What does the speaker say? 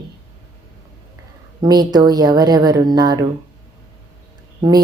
మీతో ఎవరెవరున్నారు? మీ